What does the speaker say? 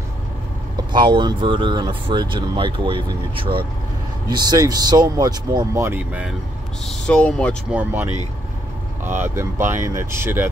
A power inverter and a fridge and a microwave in your truck. You save so much more money, man. So much more money than buying that shit at